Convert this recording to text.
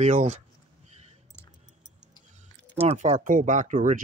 The old Ronfar pull back to original.